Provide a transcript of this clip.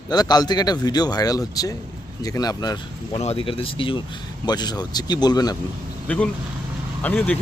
দাদা, কাল থেকে একটা ভিডিও ভাইরাল হচ্ছে যেখানে আপনার বন আধিকারিকদের কিছু বচসা হচ্ছে, কি বলবেন আপনি? দেখুন, আমিও দেখি।